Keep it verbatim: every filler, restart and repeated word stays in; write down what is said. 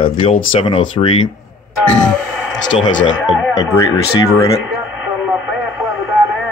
The old seven oh three still has a, a, a great receiver in it.